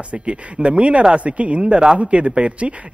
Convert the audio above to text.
ராசிக்கு. இந்த மீன ராசிக்கு இந்த ராகு கேது பயிற்சி.